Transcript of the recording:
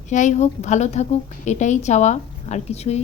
যাই হোক, ভালো থাকুক, এটাই চাওয়া, আর কিছুই।